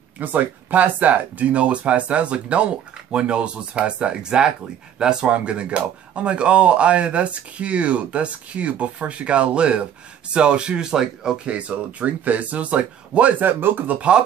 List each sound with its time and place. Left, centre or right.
0.2 s speech: right; by 11.3 s centre
11.4 s speech: right